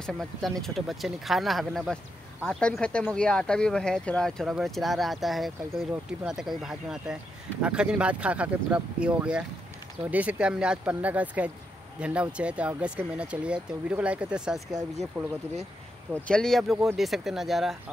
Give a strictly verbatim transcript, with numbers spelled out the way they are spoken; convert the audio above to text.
समझता नहीं, छोटे बच्चे नहीं, खाना हगना बस। आटा भी ख़त्म हो गया, आटा भी है थोड़ा थोड़ा बहुत चला रहा आता है, कभी कभी रोटी बनाता है, कभी भात बनाता है। आखिर दिन भात खा खा के पूरा ये हो गया। तो देख सकते हैं हमने आज पंद्रह अगस्त का झंडा ऊँचा है, तो अगस्त के महीना चलिए। तो वीडियो को लाइक करते हैं, सब्सक्राइब कीजिए, फॉलो करते रहिए। तो चलिए आप लोग को देख सकते हैं नज़ारा।